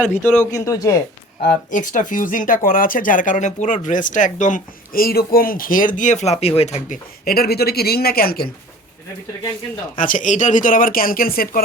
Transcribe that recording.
ভিতরেও কিন্তু যে এক্সট্রা ফিউজিংটা করা আছে, যার কারণে পুরো ড্রেসটা একদম এইরকম ঘের দিয়ে ফ্লাপি হয়ে থাকবে। এটার ভিতরে কি রিং না ক্যানক্যান? এটার ভিতরে can can দাও। আচ্ছা, এইটার ভিতরে আবার ক্যানক্যান সেট করা।